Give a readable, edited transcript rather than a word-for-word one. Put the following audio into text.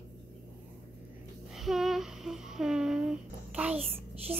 Guys, she's